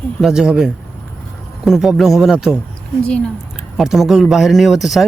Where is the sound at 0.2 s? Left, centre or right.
Centre.